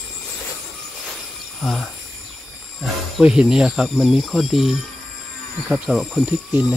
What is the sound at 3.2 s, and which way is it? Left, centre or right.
Speech, centre.